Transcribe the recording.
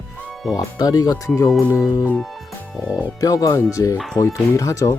앞다리 같은 경우는 뼈가 이제 거의 동일하죠.